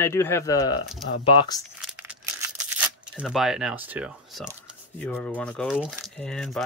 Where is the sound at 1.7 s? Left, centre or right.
Centre.